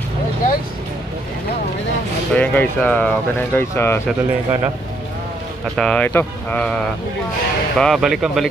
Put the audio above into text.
Alright guys. So ayan guys, okay na yan guys, settle na yung van, ha. At ito, babalikan balik.